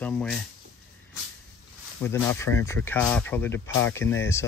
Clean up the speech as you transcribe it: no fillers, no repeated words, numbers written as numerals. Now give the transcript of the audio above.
Somewhere with enough room for a car probably to park in there. So.